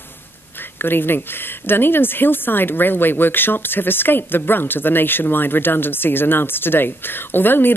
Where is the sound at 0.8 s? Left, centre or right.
Left.